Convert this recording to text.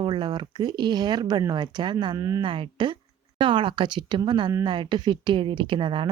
ഉള്ളവർക്ക് ഈ hair bun വെച്ചാൽ നന്നായിട്ട് ഷോളൊക്കെ ചുറ്റുമ്പോൾ നന്നായിട്ട് ഫിറ്റ് ചെയ്തിരിക്കുന്നതാണ്.